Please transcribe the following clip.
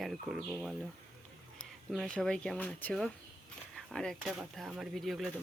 আর করবো বলো? তোমরা সবাই কেমন আছো? আর একটা কথা, আমার ভিডিওগুলো।